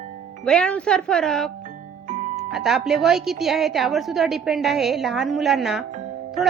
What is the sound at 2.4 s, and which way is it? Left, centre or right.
A woman's voice, centre.